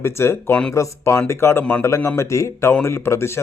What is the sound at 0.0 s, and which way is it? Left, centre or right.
Speech, left.